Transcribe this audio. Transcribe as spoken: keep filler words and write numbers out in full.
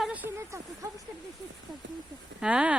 Böyle şeyler taktık. Havuçta bir de şey çıkar. Neyse. He.